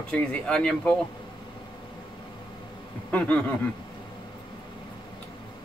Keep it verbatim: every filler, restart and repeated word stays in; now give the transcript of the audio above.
Cheesy onion pull.